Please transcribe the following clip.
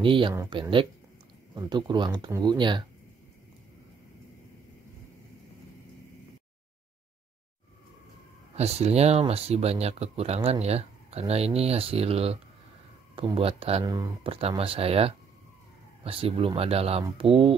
Ini yang pendek untuk ruang tunggunya. Hasilnya masih banyak kekurangan ya, karena ini hasil pembuatan pertama saya. Masih belum ada lampu.